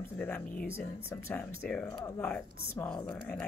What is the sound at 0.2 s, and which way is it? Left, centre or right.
Speech, centre.